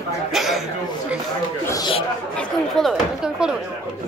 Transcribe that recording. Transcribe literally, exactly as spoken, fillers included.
Let's go and follow him. Let's go and follow him.